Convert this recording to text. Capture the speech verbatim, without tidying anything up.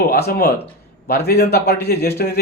असं मत भारतीय जनता पार्टीचे ज्येष्ठ नेते.